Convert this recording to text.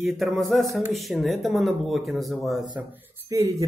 И тормоза совмещены, это моноблоки называются. Спереди